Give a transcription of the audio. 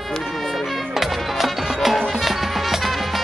Visually behind the soloist.